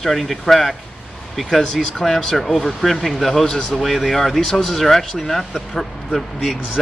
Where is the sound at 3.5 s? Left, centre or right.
Centre.